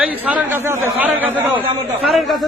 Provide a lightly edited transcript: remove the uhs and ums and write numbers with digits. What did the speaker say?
এই স্যারের কাছে আছে, স্যারের কাছে দাও, স্যারের কাছে।